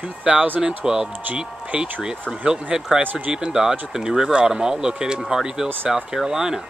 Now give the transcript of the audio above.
2012 Jeep Patriot from Hilton Head Chrysler Jeep and Dodge at the New River Auto Mall located in Hardeeville, South Carolina.